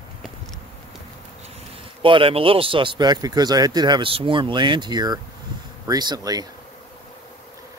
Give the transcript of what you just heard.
But I'm a little suspect because I did have a swarm land here recently.